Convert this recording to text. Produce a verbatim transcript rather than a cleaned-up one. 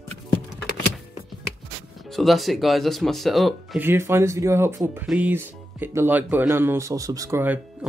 So that's it guys, that's my setup. If you did find this video helpful, please hit the like button and also subscribe.